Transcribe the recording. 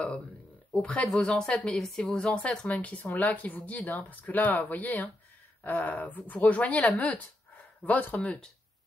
auprès de vos ancêtres, mais c'est vos ancêtres même qui sont là, qui vous guident, hein, parce que là, vous voyez, hein, vous rejoignez la meute, votre meute.